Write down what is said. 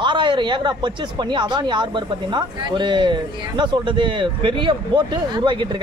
6000 ஏக்கரா பர்ச்சேஸ் பண்ணி அதானி ஹார்பர் பார்த்தீங்கன்னா ஒரு என்ன சொல்றது பெரிய போட்டு உருவாக்கிட்டு இருக்காங்க.